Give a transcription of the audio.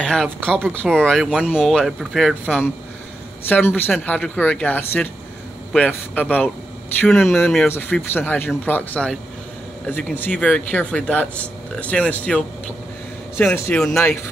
I have copper chloride, 1 mole, I prepared from 7% hydrochloric acid with about 200 millimeters of 3% hydrogen peroxide. As you can see very carefully, that's a stainless steel knife.